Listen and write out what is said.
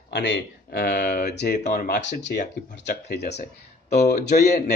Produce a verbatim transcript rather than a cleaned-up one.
અને જે તમારું માર્કશીટ છે એ આખી ભરચક થઈ જશે. તો જોઈએ.